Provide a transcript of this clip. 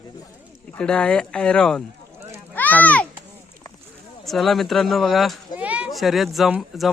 इकडे आहे ॲरॉन खाली. चला मित्रांनो, बघा शर्यत जम जम.